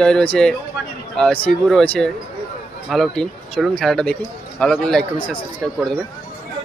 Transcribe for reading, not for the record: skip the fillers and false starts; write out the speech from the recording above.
রয়েছে, শিবু রয়েছে, ভালো টিম। চলুন খেলাটা দেখি, ভালো লাগলে like, comment, subscribe করে দেবেন।